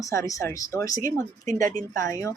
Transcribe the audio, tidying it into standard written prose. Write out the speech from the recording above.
Sari-sari store. Sige, magtinda din tayo.